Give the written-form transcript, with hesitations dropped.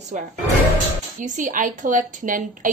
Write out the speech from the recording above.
Swear. You see, I collect